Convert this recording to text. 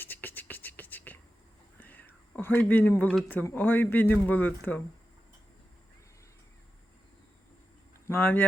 Küçük küçük küçük küçük. Oy benim bulutum, oy benim bulutum. Mavi.